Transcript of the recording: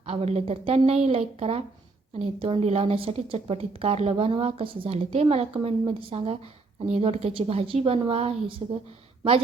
आवडलं तर त्यांनाही लाईक करा. आणि तोंडी लावण्यासाठी चटपटीत कारलं बनवा. कसं झालं ते मला कमेंटमध्ये सांगा. आणि दोडक्याची भाजी बनवा. हे सगळं माझ्या.